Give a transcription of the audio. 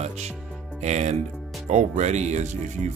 And already, as if you've